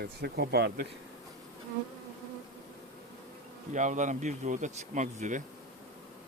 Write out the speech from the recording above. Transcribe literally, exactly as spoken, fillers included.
Arkadaşlar kopardık. Yavruların bir çoğu da çıkmak üzere.